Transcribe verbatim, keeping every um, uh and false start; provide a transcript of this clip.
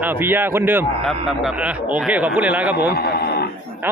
อ้าวพี่ยาคนเดิม ครับครับครับ อ่ะโอเคขอบคุณหลายๆครับผม